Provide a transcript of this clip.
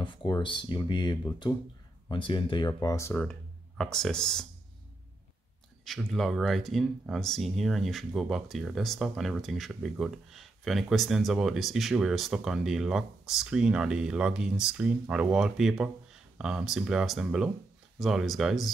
Of course, you'll be able to, once you enter your password, access. It should log right in as seen here, and you should go back to your desktop and everything should be good. If you have any questions about this issue where you're stuck on the lock screen or the login screen or the wallpaper, simply ask them below. As always, guys,